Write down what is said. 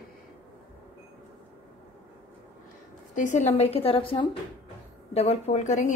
तो इसे लंबाई की तरफ से हम डबल फोल्ड करेंगे।